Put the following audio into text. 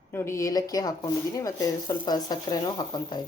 ನೋಡಿ, ಏಲಕ್ಕಿ ಹಾಕ್ಕೊಂಡಿದ್ದೀನಿ ಮತ್ತು ಸ್ವಲ್ಪ ಸಕ್ಕರೆನೂ ಹಾಕ್ಕೊತಾ ಇದ್ದೀನಿ.